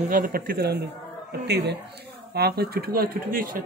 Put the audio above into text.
ಪಟ್ಟಿ ಥರ ಒಂದು ಪಟ್ಟಿ ಇದೆ. ಆ ಕಡೆ ಚುಟುಕ ಚುಟುಕಿ.